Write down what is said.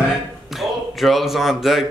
Drugs on deck.